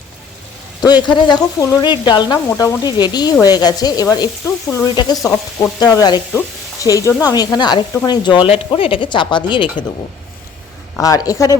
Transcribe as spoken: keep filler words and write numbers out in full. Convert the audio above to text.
তো এখানে দেখো ফুলুরির ডালনা মোটামুটি রেডি হয়ে গেছে। এবার একটু ফুলুরিটাকে সফট করতে হবে আরেকটু, সেই জন্য আমি এখানে আরেকটুখানি জল অ্যাড করে এটাকে চাপা দিয়ে রেখে দেবো। আর এখানে।